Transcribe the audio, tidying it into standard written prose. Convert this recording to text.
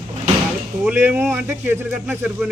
వాళ్ళు తోలేము అంటే కేసులు కట్టినా సరిపోయింది.